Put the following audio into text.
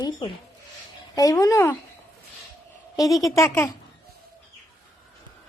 এই বোনো, এদিকে তাকা।